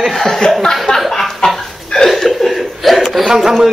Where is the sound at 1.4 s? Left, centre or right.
Centre.